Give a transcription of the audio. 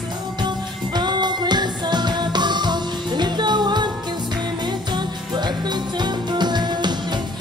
And if the world can swim it down, but the temporary thing.